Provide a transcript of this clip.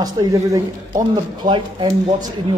Must eat everything on the plate and what's in your